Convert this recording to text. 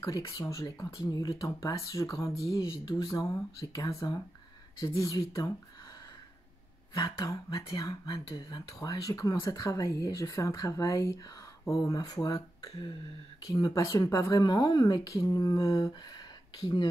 Collections, je les continue, le temps passe, je grandis, j'ai 12 ans, j'ai 15 ans, j'ai 18 ans, 20 ans, 21, 22, 23, je commence à travailler, je fais un travail, oh ma foi, qui ne me passionne pas vraiment, mais qui ne